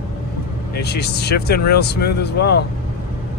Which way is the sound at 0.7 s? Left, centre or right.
Left.